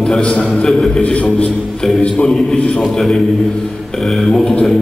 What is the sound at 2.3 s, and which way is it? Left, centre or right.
A man's voice, centre.